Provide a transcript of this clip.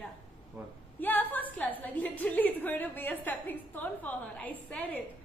Yeah. What? Yeah, first class. Like literally it's going to be a stepping stone for her. I said it.